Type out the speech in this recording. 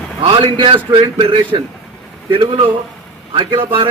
All India student federation, తెలుగులో అఖిల భారత.